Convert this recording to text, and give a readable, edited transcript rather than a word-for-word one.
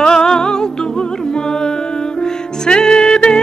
Aldurma. Sebep.